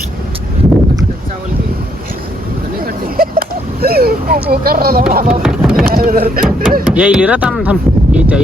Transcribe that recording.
चावल की. वो कर रहा था बाबा. येईल रे, थांब थांब, येते.